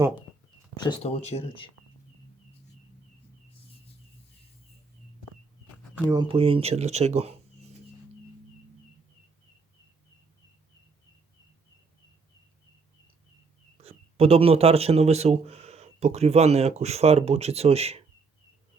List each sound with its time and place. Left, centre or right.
0.8 s speech: centre
6.1 s speech: centre
13.8 s speech: centre